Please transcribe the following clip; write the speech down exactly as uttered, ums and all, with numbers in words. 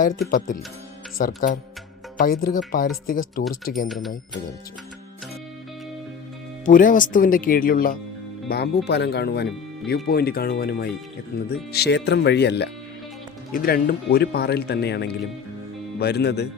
രണ്ടായിരത്തി പത്തിൽ സർക്കാർ പൈതൃക പാരിസ്ഥിതിക ടൂറിസ്റ്റ് കേന്ദ്രമായി പ്രഖ്യാപിച്ചു. പുരാവസ്തുവിന്റെ കീഴിലുള്ള ബാംബു പാലം കാണുവാനും വ്യൂ പോയിന്റ് കാണുവാനുമായി എത്തുന്നത് ക്ഷേത്രം വഴിയല്ല. ഇത് രണ്ടും ഒരു പാറയിൽ തന്നെയാണെങ്കിലും വരുന്നത്.